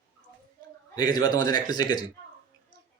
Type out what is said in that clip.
রেখেছি বা তোমার জন্য এক পিস রেখেছি।